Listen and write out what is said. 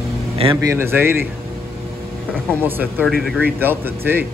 Ambient is 80, almost a 30-degree delta T.